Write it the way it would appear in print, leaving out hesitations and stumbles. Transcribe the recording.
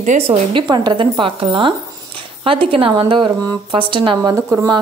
இது ஸோ எப்படி பண்ணுறதுன்னு பார்க்கலாம். அதுக்கு நான் வந்து ஒரு ஃபஸ்ட்டு நம்ம வந்து குருமா.